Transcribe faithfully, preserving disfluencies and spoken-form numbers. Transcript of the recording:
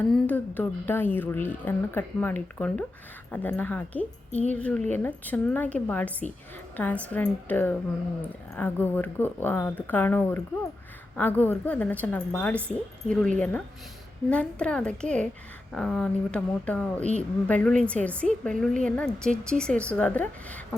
ಒಂದು ದೊಡ್ಡ ಈರುಳ್ಳಿಯನ್ನು ಕಟ್ ಮಾಡಿಟ್ಕೊಂಡು ಅದನ್ನು ಹಾಕಿ ಈರುಳ್ಳಿಯನ್ನು ಚೆನ್ನಾಗಿ ಬಾಡಿಸಿ, ಟ್ರಾನ್ಸ್ಪರೆಂಟ್ ಆಗೋವರೆಗೂ, ಅದು ಕಾಣೋವರೆಗೂ ಆಗೋವರೆಗೂ ಅದನ್ನು ಚೆನ್ನಾಗಿ ಬಾಡಿಸಿ ಈರುಳ್ಳಿಯನ್ನು. ನಂತರ ಅದಕ್ಕೆ ನೀವು ಟೊಮೊಟೊ, ಈ ಬೆಳ್ಳುಳ್ಳಿನ ಸೇರಿಸಿ, ಬೆಳ್ಳುಳ್ಳಿಯನ್ನು ಜಜ್ಜಿ ಸೇರಿಸೋದಾದರೆ.